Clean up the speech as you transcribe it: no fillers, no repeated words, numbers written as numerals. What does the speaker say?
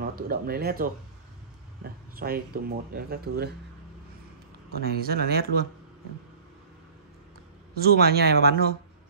Nó tự động lấy nét rồi. Đây, xoay từ một đến các thứ đây. Con này rất là nét luôn. Zoom vào như này mà bắn thôi.